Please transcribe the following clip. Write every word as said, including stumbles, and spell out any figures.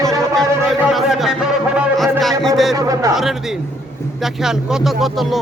লোকের প্রয়োজন আজকে। আজকে ঈদের পরের দিন, দেখেন কত কত লোক।